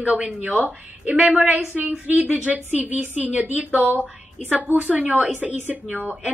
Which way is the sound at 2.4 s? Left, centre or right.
Right.